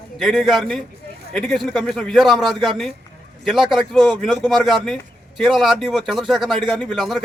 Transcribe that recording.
JD గారిని, education commissioner Vijayaramaraju గారిని, జిల్లా కలెక్టర్ వినోద్ కుమార్ గారిని, చీరాల ఆర్డీఓ చంద్రశేఖర్ నాయుడు గారిని వీళ్ళందరూ.